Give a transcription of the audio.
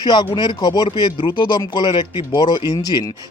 আগুনের খবর পেয়ে দ্রুত দমকলের একটি বড় ইঞ্জিন